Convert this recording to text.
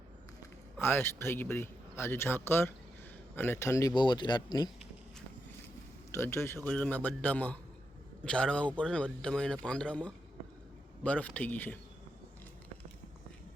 Ice થઈ ગઈ બધી. આજે ઝાકર અને ઠંડી બહુ હતી રાતની. તો જોઈ શકો છો તમે, આ બધામાં ઝાડવા ઉપર છે ને, બધામાં એના પાંદડામાં બરફ થઈ ગઈ છે.